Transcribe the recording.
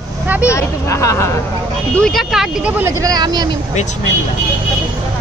ভাবি দুইটা কার্ড দিতে বললো, যেটা আমি আমি বিসমিল্লাহ।